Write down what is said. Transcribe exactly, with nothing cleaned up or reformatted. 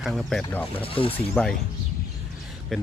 ข้างละ แปด ดอกนะครับ ตู้สี่ใบ เป็น